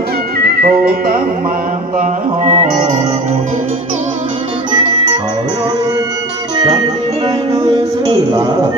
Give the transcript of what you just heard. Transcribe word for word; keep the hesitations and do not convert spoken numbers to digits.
Tù tán mạng tại hồ. Hỡi ơi, chẳng đi nơi nơi xứ lạ.